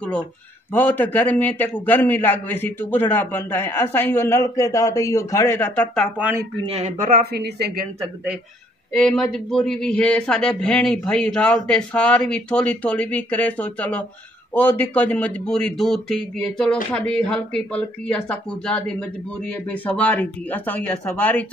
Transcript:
نکلو، بہت گرمی ہے، تیکوں گرمی لڳ ویسی، توں ٻڈھڑا بندہ ہے۔ اساں ایہو نلکے دا تے ایہو گھڑے دا تتا پاݨی پینے ہیں، برف ہی نہیں سے گھن سڳدے۔ اے مجبوری وی ہے، ساݙے بھیݨیں بھائی رل تے ساری وی تھولی تھولی وی کریسو، چلو او دی کجھ مجبوری دور تھی ڳئی ہے۔ چلو ساݙی ہلکی پلکی ہے، ساکوں زیادہ مجبوری ہے بھئی سواری دی، اساں ایہا سواری۔